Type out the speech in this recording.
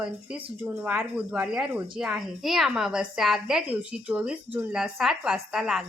25 जून वार बुधवार या रोजी आहे. ही अमावस्या आदल्या दिवशी 24 जूनला 7 वाजता लागेल.